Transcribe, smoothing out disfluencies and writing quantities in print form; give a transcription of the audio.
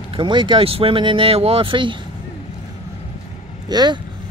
Can we go swimming in there, wifey? Yeah?